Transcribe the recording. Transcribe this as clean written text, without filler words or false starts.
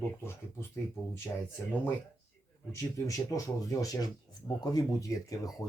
Трошки пустий виходить. Но ми учитуємо ще то, що з нього ще ж бокові будуть ветки виходити.